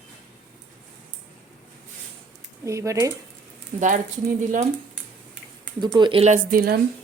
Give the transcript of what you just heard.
এইবারে দারচিনি দিলাম, দুটো এলাচ দিলাম।